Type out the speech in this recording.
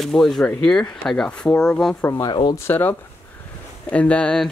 Boys right here. I got 4 of them from my old setup. And then